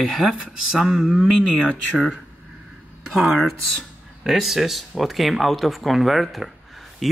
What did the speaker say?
I have some miniature parts. This is what came out of converter.